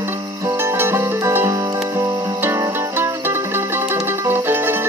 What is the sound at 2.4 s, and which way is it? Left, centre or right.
Zither, right.